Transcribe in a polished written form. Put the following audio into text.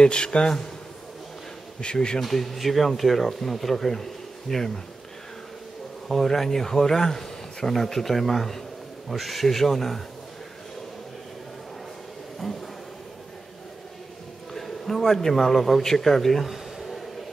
Świeczka. 89 rok, no trochę, nie wiem, chora, nie chora. Co ona tutaj ma ostrzyżona. No ładnie malował, ciekawie.